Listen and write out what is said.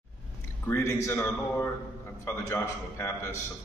Greetings in our Lord. I'm Father Joshua Pappas of